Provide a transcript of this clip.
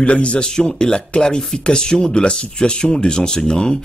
Régularisation et la clarification de la situation des enseignants.